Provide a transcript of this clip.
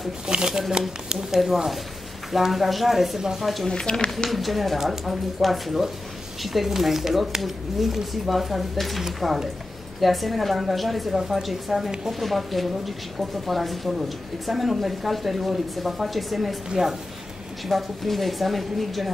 Cu completările ulterioare. La angajare se va face un examen clinic general al mucoaselor și tegumentelor, inclusiv al cavității bucale. De asemenea, la angajare se va face examen coprobacteriologic și coproparazitologic. Examenul medical periodic se va face semestrial și va cuprinde examen clinic general.